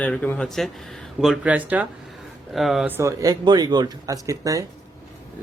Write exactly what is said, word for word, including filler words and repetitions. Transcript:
এরকম হচ্ছে গোল্ড প্রাইসটা। সো এক ভরি গোল্ড আজ কিতনা है?